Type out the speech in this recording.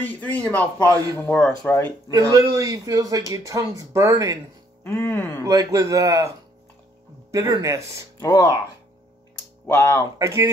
Three in your mouth probably even worse, right? It literally feels like your tongue's burning. Like with bitterness. Oh, wow. I can't.